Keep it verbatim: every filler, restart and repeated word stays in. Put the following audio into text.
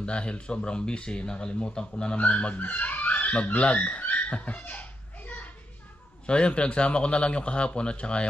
Dahil sobrang busy, nakalimutan ko na namang mag mag-vlog. So ayun, pinagsama ko na lang yung kahapon at saka.